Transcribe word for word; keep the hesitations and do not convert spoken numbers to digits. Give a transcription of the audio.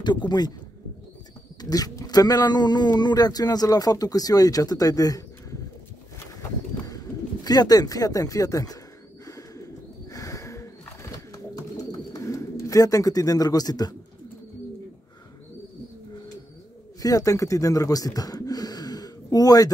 Uite cum e. Deci femela nu, nu, nu reacționează la faptul că sunt eu aici, atât e de... Fii atent, fii atent, fii atent. Fii atent cât e de îndrăgostită. Fii atent cât e de îndrăgostită. Uai.